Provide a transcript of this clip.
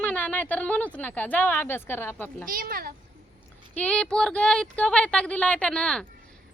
म्हणा, नाही तर म्हणूच नका. जावा, अभ्यास करा आपापला. दे मला. हे पोरग इतकं वैताग दिलाय त्यानं.